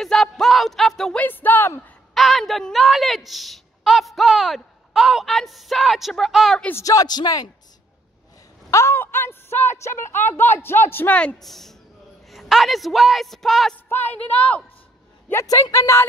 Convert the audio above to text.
Is about of the wisdom and the knowledge of God. How unsearchable are his judgment. How unsearchable are God's judgment. And his ways past finding out. You think the knowledge